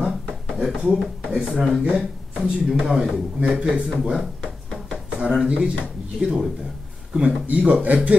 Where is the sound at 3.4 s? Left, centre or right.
Right.